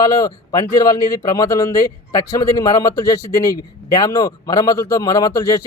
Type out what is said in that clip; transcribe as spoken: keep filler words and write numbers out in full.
వాళ్ళు పనితీరు వలన ఇది ప్రమాదం ఉంది. తక్షణమే దీన్ని మరమ్మతులు చేసి, దీన్ని డ్యామ్ను మరమ్మతులతో మరమ్మతులు చేసి.